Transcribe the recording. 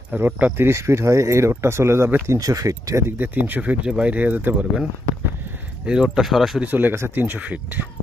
রোডটা 30 ফিট হয়, এই রোডটা চলে যাবে 300 ফিট। এদিক দিয়ে 300 ফিট যে বাইরে হয়ে যেতে পারবেন। এই রোডটা সরাসরি চলে গেছে 300 ফিট।